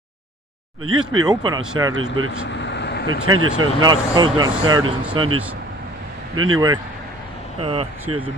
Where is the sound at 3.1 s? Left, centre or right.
Right.